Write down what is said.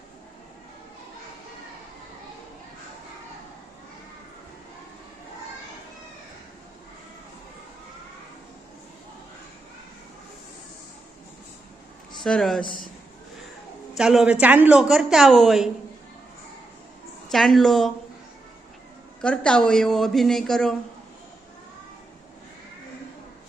સરસ. ચાલો, હવે ચાંદલો કરતા હોય, ચાંદલો કરતા હોય એવો અભિનય કરો.